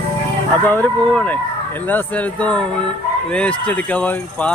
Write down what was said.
അപ്പോൾ അവർ പോവാണ് എല്ലാ സ്ഥലത്തും വേസ്റ്റ് എടുക്കാൻ.